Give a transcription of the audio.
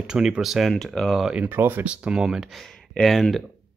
20% in profits at the moment. And